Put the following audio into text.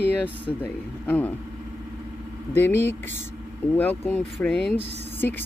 Yesterday. Demix, welcome friends, 6.